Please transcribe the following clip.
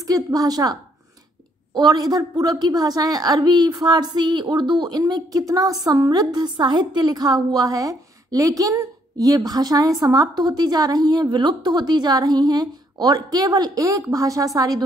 संस्कृत भाषा और इधर पूरब की भाषाएं अरबी, फारसी, उर्दू, इनमें कितना समृद्ध साहित्य लिखा हुआ है, लेकिन ये भाषाएं समाप्त होती जा रही हैं, विलुप्त होती जा रही हैं और केवल एक भाषा सारी।